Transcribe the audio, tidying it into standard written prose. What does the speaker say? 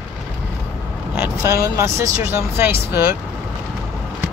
Had fun with my sisters on Facebook.